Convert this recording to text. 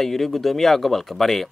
Yiri guddoomiyaha gobolka Bari.